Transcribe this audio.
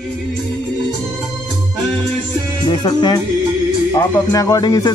देख सकते हैं आप अपने अकॉर्डिंग इसे।